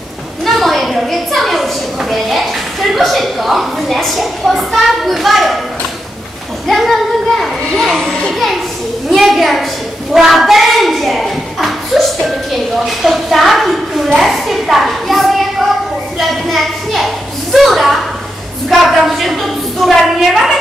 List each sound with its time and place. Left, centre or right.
0.5 s a woman's voice: centre
6.7 s a woman's voice: centre